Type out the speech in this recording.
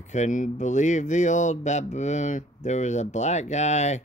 Couldn't believe the old baboon. There was a black guy.